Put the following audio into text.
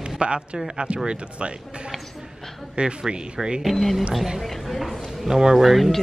But afterwards, it's like you're free, right? And then it's like no more worries.